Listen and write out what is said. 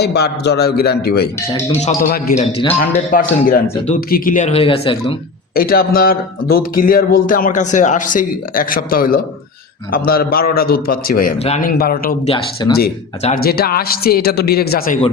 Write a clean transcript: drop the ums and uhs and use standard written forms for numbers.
But জরায়ু guarantee ভাই। আচ্ছা, একদম শতভাগ গ্যারান্টি না? 100% গ্যারান্টি। আচ্ছা, দুধ কি ক্লিয়ার হয়ে গেছে একদম? এটা আপনার দুধ ক্লিয়ার বলতে আমার কাছে আসছেই এক সপ্তাহ হইলো, আপনার 12টা দুধ পাচ্ছি ভাই আমি। রানিং 12টা অব্দি আসছে না? জি। আচ্ছা, আর যেটা আসছে এটা তো ডিরেক্ট যাচাই করবে।